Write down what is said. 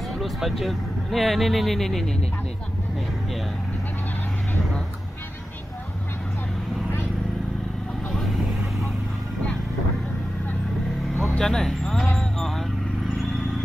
លក់ស្បែកជើងនេះនេះនេះនេះនេះនេះនេះនេះនេះ មកចិនហ៎អស់ហើយ។